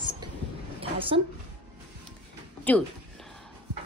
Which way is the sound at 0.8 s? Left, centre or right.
Centre.